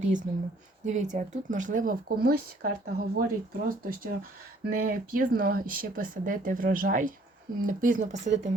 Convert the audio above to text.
Різному. Дивіться, тут, можливо, в комусь карта говорить просто, що не пізно ще посадити врожай, не пізно посадити.